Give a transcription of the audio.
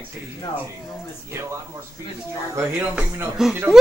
No. Get a lot more speed. But he don't give me no. He don't.